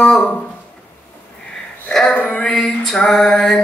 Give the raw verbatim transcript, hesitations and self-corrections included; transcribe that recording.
Every time.